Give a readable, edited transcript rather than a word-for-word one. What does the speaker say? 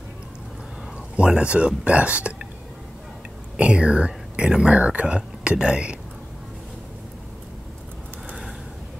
One of the best here in America today.